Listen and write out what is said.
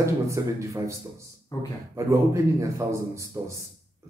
Starting with 75 stores. Okay. But we're opening 1,000 stores.